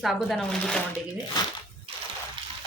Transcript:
ಸಾಬುದಾನ ಒಂದು ತೊಗೊಂಡಿದ್ದೀವಿ.